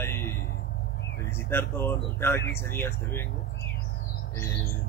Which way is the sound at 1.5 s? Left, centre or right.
Centre.